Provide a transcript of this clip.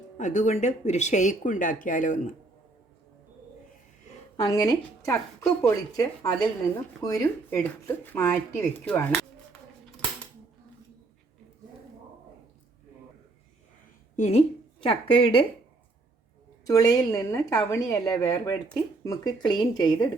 അതുകൊണ്ട് ഒരു ഷെയ്ക്ക് ഉണ്ടാക്കിയാലോ എന്ന്. അങ്ങനെ ചക്ക പൊളിച്ച് അതിൽ നിന്ന് കുരു എടുത്ത് മാറ്റി വെക്കുവാണ്. ഇനി ചക്കയുടെ ചുളയിൽ നിന്ന് ചവണിയെല്ലാം വേർപെടുത്തി നമുക്ക് ക്ലീൻ ചെയ്തെടുക്കാം.